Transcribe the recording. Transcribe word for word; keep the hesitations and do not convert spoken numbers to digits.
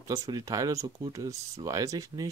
Ob das für die Teile so gut ist, weiß ich nicht.